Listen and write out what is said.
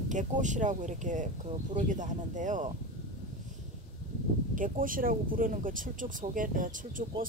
개꽃이라고 이렇게 부르기도 하는데요. 개꽃이라고 부르는 그 철쭉꽃.